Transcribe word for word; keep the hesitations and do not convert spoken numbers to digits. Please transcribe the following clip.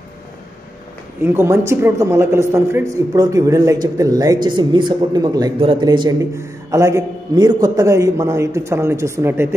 ఇంకో మంచి ప్రోడక్ట్తో మళ్ళీ కలుస్తాను ఫ్రెండ్స్. ఇప్పటివరకు వీడియోని లైక్ చెప్తే లైక్ చేసి మీ సపోర్ట్ని మాకు లైక్ ద్వారా తెలియజేయండి. అలాగే మీరు కొత్తగా మన యూట్యూబ్ ఛానల్ని చూస్తున్నట్టయితే.